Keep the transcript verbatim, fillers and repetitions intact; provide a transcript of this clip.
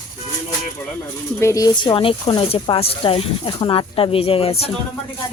বেরিয়েছি অনেকক্ষণ হয়েছে, পাঁচটায়, এখন আটটা বেজে গেছে।